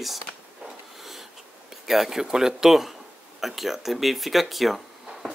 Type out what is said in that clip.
Pegar aqui o coletor. Aqui, ó, TBI fica aqui, ó.